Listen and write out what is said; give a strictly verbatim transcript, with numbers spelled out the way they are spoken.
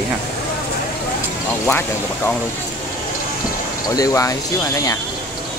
Ha. Đó, quá trời bà con luôn. Hội liêu qua chút xíu ha cả nhà.